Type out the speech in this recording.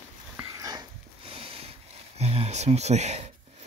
Yeah, seriously.